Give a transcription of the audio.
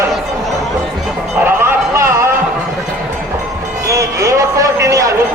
పరమాత్మ ఈ జీవకోటిని.